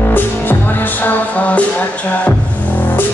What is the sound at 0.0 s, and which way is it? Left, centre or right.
Music, left.